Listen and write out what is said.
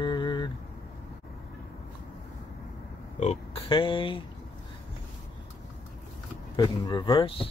Okay. Put in reverse.